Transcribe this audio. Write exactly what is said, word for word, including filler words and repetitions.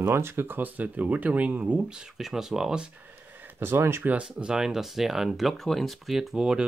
Neunzig gekostet. Withering Rooms, spricht man das so aus. Das soll ein Spiel sein, das sehr an Clock Tower inspiriert wurde.